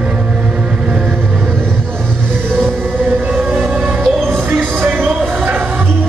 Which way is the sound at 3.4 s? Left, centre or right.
Right.